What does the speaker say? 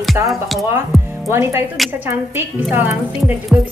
Bahwa wanita itu bisa cantik, bisa langsing, dan juga bisa.